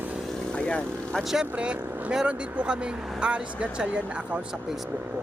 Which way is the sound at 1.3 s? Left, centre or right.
Centre.